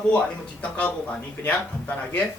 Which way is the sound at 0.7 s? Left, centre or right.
Left.